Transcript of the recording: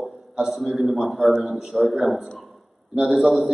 has to move into my caravan at the showgrounds. You know, there's other things.